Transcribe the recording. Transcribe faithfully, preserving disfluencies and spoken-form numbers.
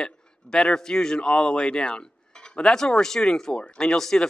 Better fusion all the way down. But that's what we're shooting for. And you'll see the